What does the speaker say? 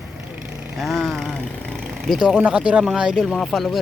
Yan. Dito ako nakatira, mga idol, mga follower.